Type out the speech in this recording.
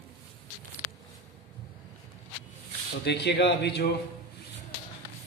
तो देखिएगा अभी जो।